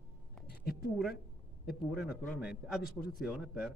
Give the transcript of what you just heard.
Eppure naturalmente a disposizione per